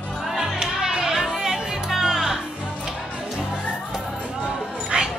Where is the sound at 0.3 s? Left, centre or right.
Centre.